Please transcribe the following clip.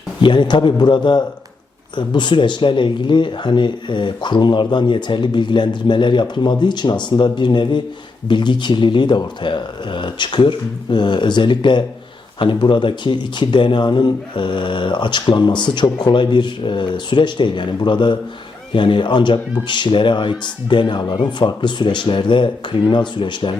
Yani tabii burada bu süreçlerle ilgili hani kurumlardan yeterli bilgilendirmeler yapılmadığı için aslında bir nevi bilgi kirliliği de ortaya çıkıyor. Özellikle hani buradaki iki DNA'nın açıklanması çok kolay bir süreç değil. Yani burada yani ancak bu kişilere ait DNA'ların farklı süreçlerde, kriminal süreçlerde